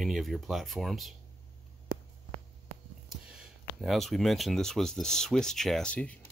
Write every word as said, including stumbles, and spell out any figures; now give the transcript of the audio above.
Any of your platforms. Now, as we mentioned, this was the Swiss chassis.